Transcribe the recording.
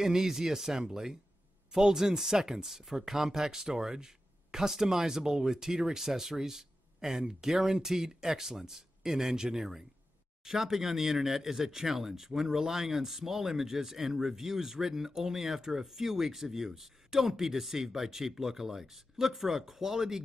And easy assembly, folds in seconds for compact storage, customizable with Teeter accessories, and guaranteed excellence in engineering. Shopping on the internet is a challenge when relying on small images and reviews written only after a few weeks of use. Don't be deceived by cheap lookalikes. Look for a quality